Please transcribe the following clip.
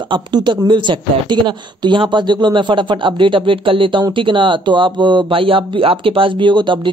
Up to तक मिल सकता है, ठीक है ना। तो यहाँ पर देख लो मैं फटाफट अपडेट कर लेता हूँ, ठीक है ना। तो आप भाई आप भी, आपके पास भी होगा तो अपडेट।